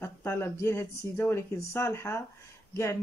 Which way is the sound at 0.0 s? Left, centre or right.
Left.